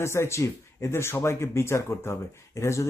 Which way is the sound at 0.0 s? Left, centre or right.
Left.